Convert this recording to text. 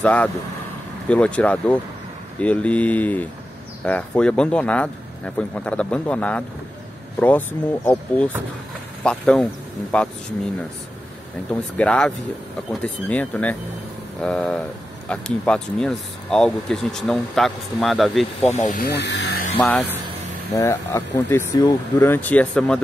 Usado pelo atirador, ele foi abandonado, né, foi encontrado abandonado próximo ao posto Patão, em Patos de Minas. Então esse grave acontecimento, né, aqui em Patos de Minas, algo que a gente não está acostumado a ver de forma alguma, mas, né, aconteceu durante essa madrugada.